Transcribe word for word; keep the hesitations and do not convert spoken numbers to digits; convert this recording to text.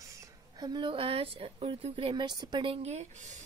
हम लोग आज उर्दू ग्रामर से पढ़ेंगे।